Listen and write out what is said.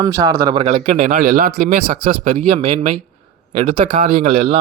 சார்ந்தவர்களுக்கு இன்றைய நாள் எல்லாத்துலேயுமே சக்ஸஸ், பெரிய மேன்மை, எடுத்த காரியங்கள் எல்லாம்.